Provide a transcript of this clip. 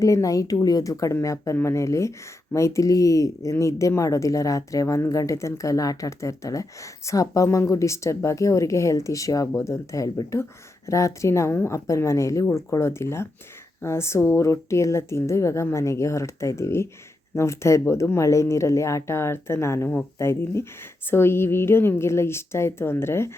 Night ಉಳಿಯೋದು ಕಡಿಮೆ ಅಪ್ಪನ ಮನೆಯಲ್ಲಿ. ಮೈಥಿಲಿ ನಿದ್ದೆ ಮಾಡೋದಿಲ್ಲ ರಾತ್ರಿ 1 ಗಂಟೆ ತನಕ ಎಲ್ಲ ಆಟ ಆಡ್ತಾ ಇರ್ತಾಳೆ. ಸೊ ಅಪ್ಪ ಅಮ್ಮಂಗೂ ಡಿಸ್ಟರ್ಬ್ ಆಗಿ ಅವರಿಗೆ ಹೆಲ್ತ್ ಇಶ್ಯೂ ಆಗ್ಬೋದು ಅಂತ ಹೇಳಿಬಿಟ್ಟು ರಾತ್ರಿ ನಾವು ಅಪ್ಪನ ಮನೆಯಲ್ಲಿ ಉಳ್ಕೊಳ್ಳೋದಿಲ್ಲ. ಸೊ ರೊಟ್ಟಿ ಎಲ್ಲ ತಿಂದು ಇವಾಗ ಮನೆಗೆ ಹೊರಡ್ತಾ ಇದ್ದೀವಿ. ನೋಡ್ತಾ ಇರ್ಬೋದು, ಮಳೆ ನೀರಲ್ಲಿ ಆಟ ಆಡ್ತಾ ನಾನು ಹೋಗ್ತಾ ಇದ್ದೀನಿ. ಸೊ ಈ ವಿಡಿಯೋ ನಿಮಗೆಲ್ಲ ಇಷ್ಟ ಆಯಿತು ಅಂದರೆ.